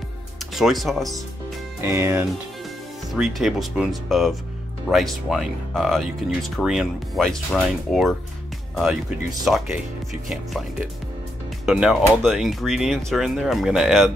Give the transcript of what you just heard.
soy sauce, and 3 tablespoons of rice wine. You can use Korean rice wine, or you could use sake if you can't find it. So now all the ingredients are in there. I'm going to add